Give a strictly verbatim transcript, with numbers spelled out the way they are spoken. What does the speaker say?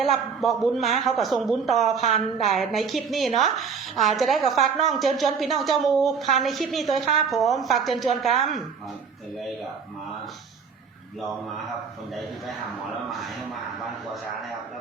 รับบอกบุญมาเขาก็ส่งบุญต่อผ่านได้ในคลิปนี้เนาะอ่าจะได้กับฝากน้องเชิญชวนพี่น้องเจ้าหมูผ่านในคลิปนี้ตัวครับผมฝากเชิญชวนกัน ครับจะได้กับมา ลองมาครับ คนใดที่ไปหาหมอแล้วมาหายให้มาหาบ้านครัวช้านะครับแล้ว